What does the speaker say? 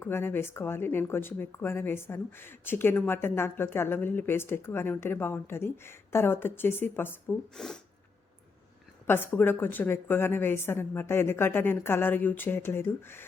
ఎక్కువగానే వేసుకోవాలి. నేను కొంచెం ఎక్కువగానే వేసాను. చికెన్ మటన్ దాంట్లోకి అల్లం వెల్లుల్లి పేస్ట్ ఎక్కువగానే ఉంటేనే బాగుంటుంది. తర్వాత వచ్చేసి పసుపు కూడా కొంచెం ఎక్కువగానే వేసాను అనమాట. ఎందుకంటే నేను కలర్ యూజ్ చేయట్లేదు.